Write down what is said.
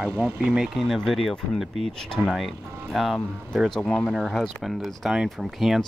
I won't be making a video from the beach tonight. There's a woman, her husband is dying from cancer.